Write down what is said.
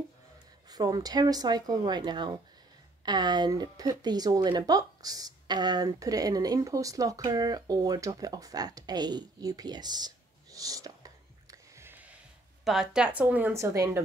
from TerraCycle right now and put these all in a box and put it in an InPost locker or drop it off at a UPS stop. But that's only until the end of